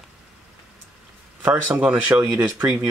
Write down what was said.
First, I'm going to show you this preview.